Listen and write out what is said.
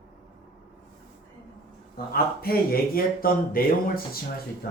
앞에 얘기했던 내용을 지칭할 수 있다.